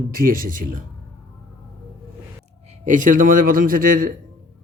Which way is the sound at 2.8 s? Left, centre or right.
Right.